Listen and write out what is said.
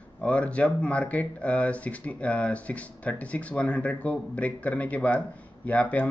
और जब मार्केट 36,100 को ब्रेक करने के बाद यहाँ पे हम।